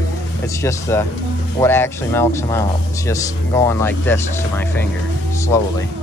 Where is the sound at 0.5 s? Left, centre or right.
Centre.